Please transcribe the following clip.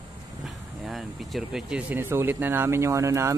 Ayan, picture picture, sinusulit na namin yung ano namin.